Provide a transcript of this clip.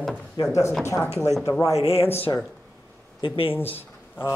It doesn't calculate the right answer. It means